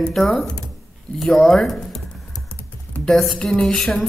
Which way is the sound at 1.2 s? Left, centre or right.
Centre.